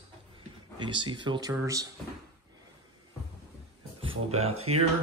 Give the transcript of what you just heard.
AC filters. Got the full bath here.